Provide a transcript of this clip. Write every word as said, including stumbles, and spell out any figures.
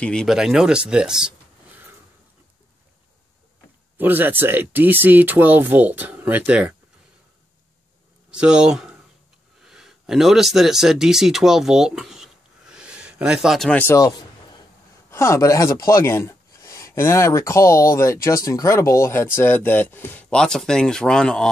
T V, but I noticed this. What does that say? D C twelve volt right there. So I noticed that it said D C twelve volt, and I thought to myself, huh, but it has a plug-in. And then I recall that Justin Credible had said that lots of things run on